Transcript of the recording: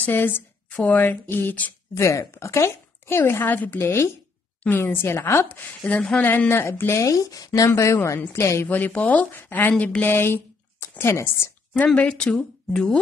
For each verb. Okay, here we have play means يلعب. إذا هون عندنا play number one, play volleyball and play tennis. Number two, do.